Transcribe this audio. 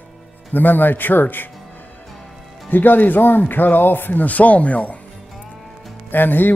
the Mennonite Church. He got his arm cut off in a sawmill, and he